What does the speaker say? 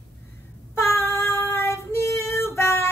Five new